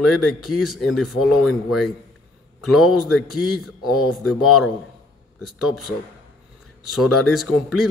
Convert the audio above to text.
The keys in the following way. Close the key of the bottle, the stopsoft, so that it's completely